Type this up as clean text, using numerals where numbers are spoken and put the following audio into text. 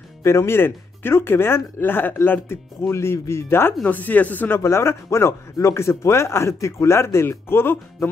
Pero miren, quiero que vean la articulabilidad, no sé si eso es una palabra. Bueno, lo que se puede articular del codo.